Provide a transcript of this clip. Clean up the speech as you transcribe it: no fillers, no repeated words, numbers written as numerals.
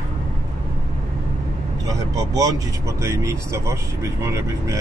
Trochę pobłądzić po tej miejscowości, być może byśmy